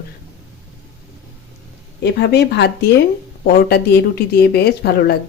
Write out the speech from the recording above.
এভাবে ভাত দিয়ে, পরোটা দিয়ে, রুটি দিয়ে বেশ ভালো লাগবে।